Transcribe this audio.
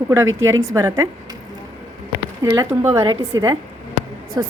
ಕೂಡ with earrings ಬರುತ್ತೆ. ಇಲ್ಲೆಲ್ಲ ತುಂಬ ವೆರೈಟೀಸ್ ಇದೆ. ಸೊ.